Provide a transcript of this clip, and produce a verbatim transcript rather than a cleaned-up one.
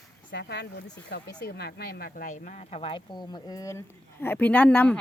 สาพานบุญสิเขาไปซื้อหมากไม้หมากไหลมาถวายปูมืออื่น ให้พี่นั่นนำ